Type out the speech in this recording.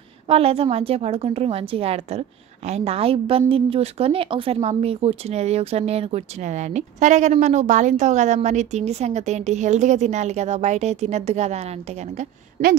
వాళ్ళైతే మంచిగా పడుకుంటారు, మంచిగా ఆడతారు. అండ్ ఆ ఇబ్బందిని చూసుకొని ఒకసారి మమ్మీ కూర్చునేది, ఒకసారి నేను కూర్చునేదాన్ని. సరే కానీ మనం బాలింతావు కదమ్మా, నీ తిండి సంగతి ఏంటి, హెల్తీగా తినాలి కదా, బయట తినద్దు కదా అని అంటే కనుక నేను